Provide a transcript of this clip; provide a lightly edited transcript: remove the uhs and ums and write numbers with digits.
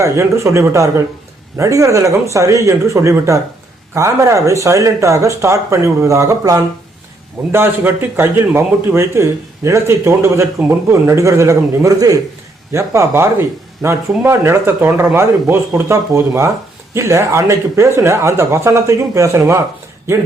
என்று சொல்லிவிட்டார்கள். நடிகர் திலகம் சரி என்று சொல்லிவிட்டார். கேமராவை சைலண்டாக ஸ்டார்ட் பண்ணிவிடுவதாக பிளான். முண்டாசு கட்டி கையில் மம்முட்டி வைத்து நிலத்தை தோண்டுவதற்கு முன்பு நடிகர் திலகம் நிமிர்ந்து, எப்பா பாரதி, நான் சும்மா நிலத்தை தோன்ற மாதிரி போஸ் கொடுத்தா போதுமா, இல்லை அன்னைக்கு பேசின அந்த வசனத்தையும் பேசணுமா என்று.